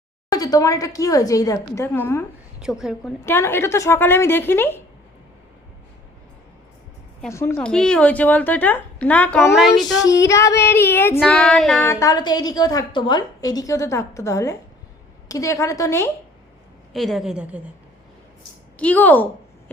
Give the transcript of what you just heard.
হয়েছে তোমার? এটা কি হয়েছে? এই দেখ দেখ মাম্মা। চোখের কোণে। কেন? এটা তো সকালে আমি দেখিনি। এখন কি হয়েছে বলতো এটা? না, কামড়ায়নি তো। শিরা বেরিয়েছে। না না, তাহলে তো এইদিকেও থাকতো বল, এইদিকেও তো থাকতো তাহলে, কিন্তু এখানে তো নেই। এই দেখ, এই দেখ, এই দেখ, কি গো?